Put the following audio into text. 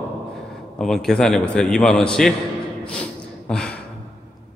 한번 계산해 보세요. 2만원씩.